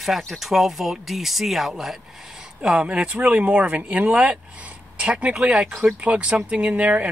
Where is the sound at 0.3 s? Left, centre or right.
Centre.